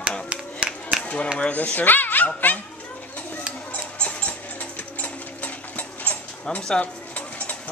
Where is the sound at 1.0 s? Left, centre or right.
Left.